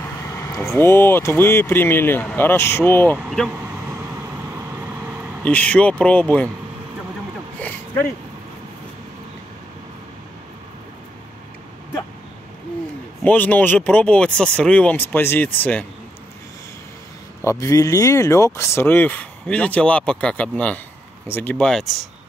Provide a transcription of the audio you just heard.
Вот, выпрямили. Хорошо. Идем. Еще пробуем. Идем, идем, идем. Скорей. Да. Можно уже пробовать со срывом с позиции. Обвели, лег, срыв. Видите, лапа как одна загибается.